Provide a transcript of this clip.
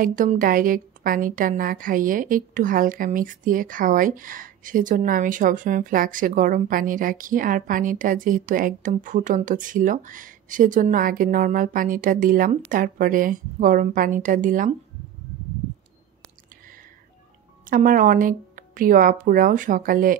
একদম ডাইরেক্ট পানিটা না খাইয়ে একটু হালকা মিক্স দিয়ে খাওয়াই, সেজন্য আমি সবসময় ফ্লাক্সে গরম পানি রাখি। আর পানিটা যেহেতু একদম ফুটন্ত ছিল সেজন্য আগে নর্মাল পানিটা দিলাম, তারপরে গরম পানিটা দিলাম। আমার অনেক প্রিয় আপুরাও সকালে